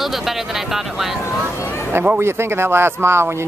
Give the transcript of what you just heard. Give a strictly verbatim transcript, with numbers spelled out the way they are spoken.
Little bit better than I thought it went. And what were you thinking that last mile when you